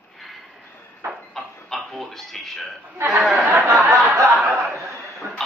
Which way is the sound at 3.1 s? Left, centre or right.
Centre.